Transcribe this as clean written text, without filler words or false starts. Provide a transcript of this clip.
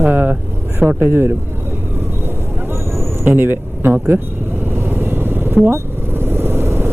Shortage വരും. Anyway, നമുക്ക് പോവാം.